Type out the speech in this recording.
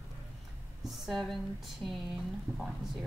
17.0.